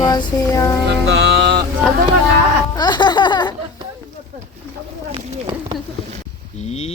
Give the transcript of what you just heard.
수고하세요. 감사합니다. 잘 도망가. 이.